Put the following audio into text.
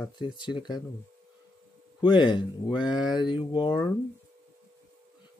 ছিলে কেন? When were you born?